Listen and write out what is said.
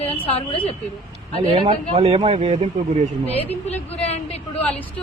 Sir కూడా చెప్పారు. వాళ్ళు ఏమై వేధింపులకు గురి చేసారు? వేధింపులకు గురే అంటే ఇప్పుడు ఆ లిస్టు.